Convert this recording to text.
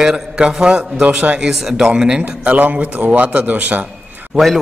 Where Kapha dosha is dominant along with Vata dosha. While